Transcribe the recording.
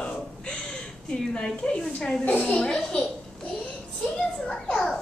Do you like it? You want to try a little more? She can smile.